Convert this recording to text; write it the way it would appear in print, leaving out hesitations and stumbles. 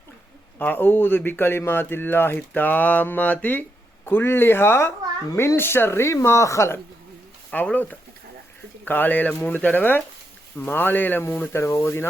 அஊது பிகலிமாத்தில்லாஹி தாம்மாத்தி குல்லிஹா மின் ஷர்ரி மா ஹலக். அவ்வளோ. காலையில் 3 தடவை, மாலையில் 3 தடவை ஓதினா.